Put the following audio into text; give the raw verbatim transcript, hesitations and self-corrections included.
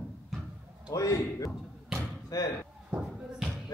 어이, 셋.